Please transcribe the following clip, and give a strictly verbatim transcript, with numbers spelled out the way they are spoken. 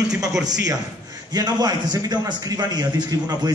Ultima corsia. Iana White, se mi dà una scrivania ti scrivo una poesia.